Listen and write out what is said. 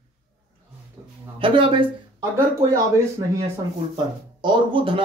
है कोई आवेश? अगर कोई आवेश नहीं है संकुल पर और वो धना।